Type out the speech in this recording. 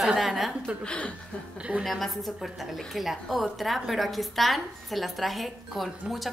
Dana, una más insoportable que la otra, pero aquí están, se las traje con mucha